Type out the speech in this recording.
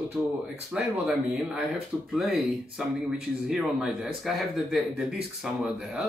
To explain what I mean, I have to play something which is here on my desk. I have the disc somewhere there.